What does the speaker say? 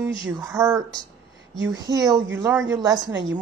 You hurt, you heal, you learn your lesson, and you